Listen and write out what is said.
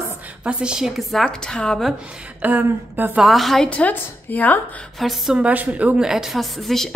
Was ich hier gesagt habe, bewahrheitet, ja, falls zum Beispiel irgendetwas sich